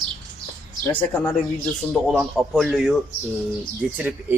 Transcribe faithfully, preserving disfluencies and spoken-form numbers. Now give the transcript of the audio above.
Rasa Kanarya videosunda olan Apollo'yu e, getirip.